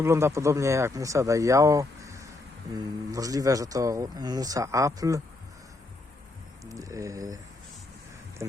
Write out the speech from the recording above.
Wygląda podobnie jak Musa Daiao. Możliwe, że to Musa Apple. Tym